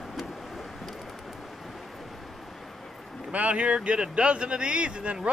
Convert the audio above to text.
Come out here, get a dozen of these, and then